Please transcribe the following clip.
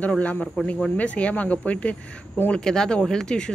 இல்லாமல் இருக்கும். நீங்கள் ஒன்றுமே செய்யாமல் அங்கே போயிட்டு உங்களுக்கு ஏதாவது ஒரு ஹெல்த் இஷ்யூ.